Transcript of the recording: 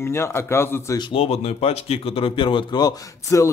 У меня, оказывается, и шло в одной пачке, которую первую открывал, целых